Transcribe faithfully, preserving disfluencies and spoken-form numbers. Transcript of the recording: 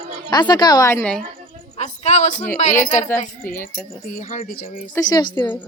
असं का हो अन्याय? एकच असते, एकच असते. ती हळदीच्या वेळेस. तशी असते होय.